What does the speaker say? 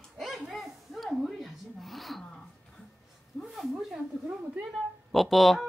에헤, 누나 무리하지 마. 누나 무리한테 그러면 되나? 뽀뽀.